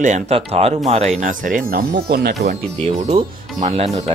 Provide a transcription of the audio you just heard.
ఎంత తారుమారైనా సరే నమ్ముకున్నటువంటి దేవుడు మనలను.